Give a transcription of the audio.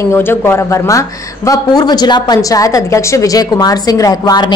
संयोजक गौरव वर्मा व पूर्व जिला पंचायत अध्यक्ष विजय कुमार सिंह रैकवार ने।